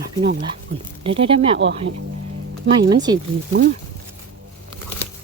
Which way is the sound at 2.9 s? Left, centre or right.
Centre.